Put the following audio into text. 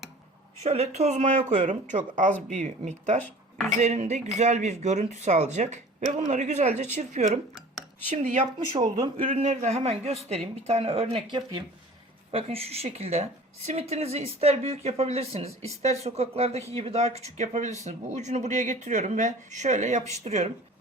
Şöyle toz maya koyuyorum. Çok az bir miktar. Üzerinde güzel bir görüntü sağlayacak. Ve bunları güzelce çırpıyorum. Şimdi yapmış olduğum ürünleri de hemen göstereyim. Bir tane örnek yapayım. Bakın şu şekilde. Simitinizi ister büyük yapabilirsiniz, ister sokaklardaki gibi daha küçük yapabilirsiniz. Bu ucunu buraya getiriyorum ve şöyle yapıştırıyorum.